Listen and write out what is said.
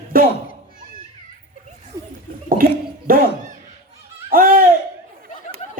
दोन. ओके, दोन. अय.